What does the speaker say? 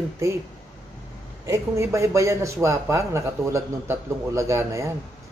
Tape. Eh kung iba-iba yan na swapang, na katulad ng tatlong ulaga na yan.